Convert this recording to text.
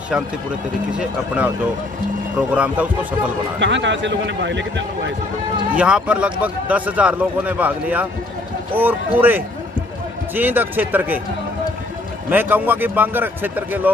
शांतिपूर्ण तरीके से अपना जो प्रोग्राम था उसको सफल बनाया। कहाँ कहाँ से लोगों ने भाग लिया, कितने लोग आए? यहाँ पर लगभग 10,000 लोगों ने भाग लिया और पूरे जींद क्षेत्र के, मैं कहूँगा कि बांगर क्षेत्र के लोग।